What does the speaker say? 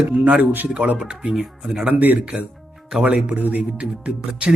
முன்னாடி ஒரு விஷயத்துக்கு கவலைப்பட்டிருப்பீங்க, அது நடந்தே இருக்காது. கவலைப்படுவதை விட்டு விட்டு பிரச்சனை.